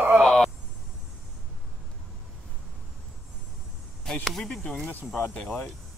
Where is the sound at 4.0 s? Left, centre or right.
Centre.